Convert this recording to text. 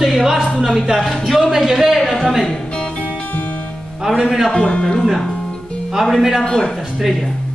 Te llevaste una mitad, yo me llevé la otra media. Ábreme la puerta, luna, ábreme la puerta, estrella.